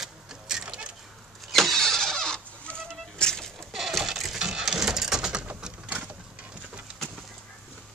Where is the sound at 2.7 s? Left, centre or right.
Centre.